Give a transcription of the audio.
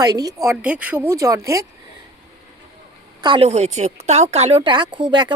হয়নি, অর্ধেক সবুজ অর্ধেক কালো হয়েছে। তাও কালোটা খুব।